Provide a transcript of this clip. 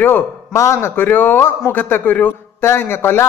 മാങ്ങക്കുരു, മുഖത്തെ കുരു, തേങ്ങക്കൊല.